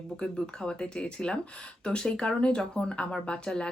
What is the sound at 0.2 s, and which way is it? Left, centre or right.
Speech, centre.